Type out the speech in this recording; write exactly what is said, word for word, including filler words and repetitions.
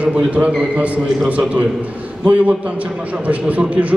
Будет радовать нас своей красотой. Ну и вот там черношапочный сурки.